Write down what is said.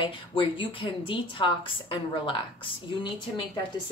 Where you can detox and relax. You need to make that decision.